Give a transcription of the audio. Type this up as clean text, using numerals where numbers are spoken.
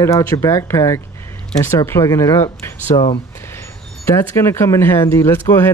Out your backpack and start plugging it up. So that's gonna come in handy. Let's go ahead.